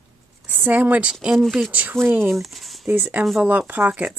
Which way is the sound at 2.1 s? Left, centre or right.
Right.